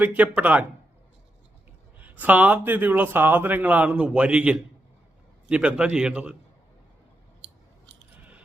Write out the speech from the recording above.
ക്കപ്പെടാൻ സാധ്യതയുള്ള സാധനങ്ങളാണെന്ന് വരികിൽ ഇനിയിപ്പോൾ എന്താ ചെയ്യേണ്ടത്?